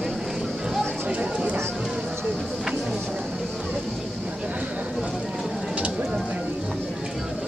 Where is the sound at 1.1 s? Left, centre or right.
Right.